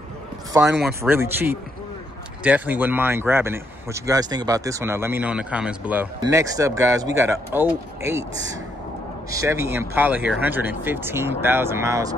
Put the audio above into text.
Find one for really cheap. Definitely wouldn't mind grabbing it. What you guys think about this one though? Let me know in the comments below. Next up, guys, we got a 08 Chevy Impala here, 115,000 miles.